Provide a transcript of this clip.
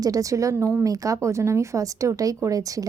যেটা ছিল no makeup, ওই জন্য আমি ফার্স্টে ওটাই করেছিলাম।